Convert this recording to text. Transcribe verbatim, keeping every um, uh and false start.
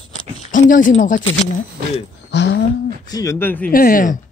방장 스님하고 같이 오셨나요? 네. 아. 지금 연단 스님. 예, 예.